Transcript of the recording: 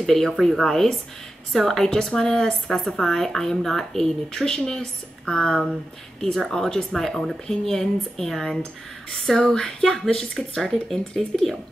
Video for you guys. So I just want to specify I am not a nutritionist. These are all just my own opinions, and so yeah, let's just get started in today's video.